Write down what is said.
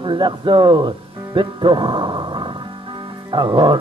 לחזור בתוך ארון.